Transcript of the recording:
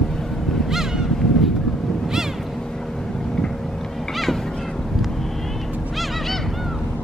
(no speech)